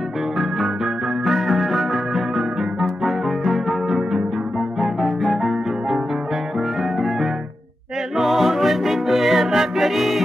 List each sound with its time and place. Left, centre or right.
1.2 s music: centre
8.2 s music: centre